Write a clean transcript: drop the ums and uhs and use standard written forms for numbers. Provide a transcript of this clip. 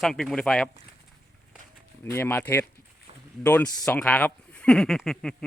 ช่างปิงโมดิฟายครับ นี่มา test โดรนสองขาครับ